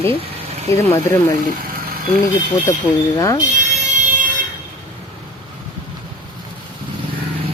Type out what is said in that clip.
இது மதுரை மல்லி. இன்றைக்கி பூத்த பூ இதுதான்.